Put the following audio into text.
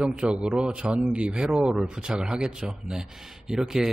최종적으로 전기 회로를 부착을 하겠죠. 네, 이렇게.